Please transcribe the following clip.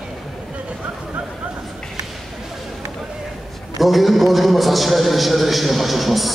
行司軍馬差し替えて石田力士の勝ちをします。